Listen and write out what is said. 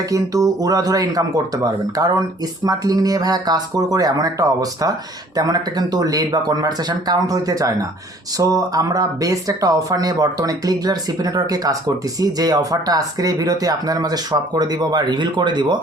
কিন্তু উড়াধুরা ইনকাম করতে পারবেন। কারণ স্মার্ট লিঙ্ক নিয়ে ভাইয়া কাজ করে করে এমন একটা অবস্থা, তেমন একটা কিন্তু লিড বা কনভারসেশন কাউন্ট হইতে চায় না। সো আমরা বেস্ট একটা অফার নিয়ে বর্তমানে click dealer CP নেটওয়ার্কে কাজ করতেছি, যে অফারটা আজকের এই ভিডিওতে আপনার মাঝে শপ করে দিব বা রিভিল করে দিব।